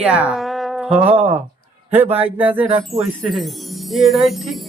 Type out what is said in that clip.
হ, হে বাইক না যেটা কইছে এটাই ঠিক।